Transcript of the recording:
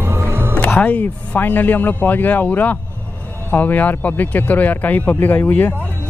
भाई फाइनली हम लोग पहुंच गए औरा। अब यार पब्लिक चेक करो यार, कहीं पब्लिक आई हुई है।